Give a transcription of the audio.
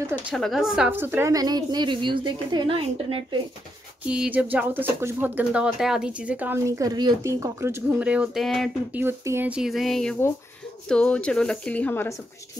तो अच्छा लगा, साफ़ सुथरा है। मैंने इतने रिव्यूज़ देखे थे ना इंटरनेट पे कि जब जाओ तो सब कुछ बहुत गंदा होता है, आधी चीज़ें काम नहीं कर रही होती, कॉकरोच घूम रहे होते हैं, टूटी होती हैं चीज़ें, ये वो। तो चलो लकीली हमारा सब कुछ ठीक।